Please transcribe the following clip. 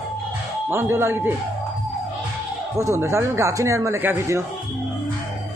मलाई पनि देऊ अलिकति। कस्तो हुँदैछ? अलिक खाएको छुइनँ यार मैले क्यापेचिनो।